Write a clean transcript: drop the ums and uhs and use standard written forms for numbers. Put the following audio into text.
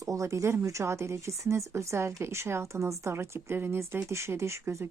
Olabilir, mücadelecisiniz. Özellikle iş hayatınızda rakiplerinizle dişe diş, göze.